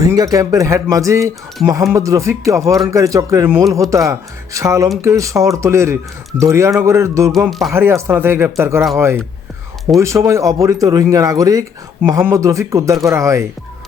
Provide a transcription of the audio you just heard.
রোহিঙ্গা ক্যাম্পের হেড মাঝি মোহাম্মদ রফিককে অপহরণকারী চক্রের মূল হোতা শাহ আলমকে শহরতলির দরিয়ানগরের দুর্গম পাহাড়ি আস্তানা থেকে গ্রেপ্তার করা হয়। ওই সময় অপহৃত রোহিঙ্গা নাগরিক মোহাম্মদ রফিককে উদ্ধার করা হয়।